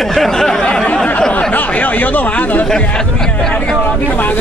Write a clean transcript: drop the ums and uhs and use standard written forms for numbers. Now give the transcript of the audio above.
No, io domando, perché mi domando.